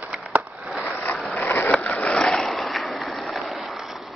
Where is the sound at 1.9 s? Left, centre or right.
Left.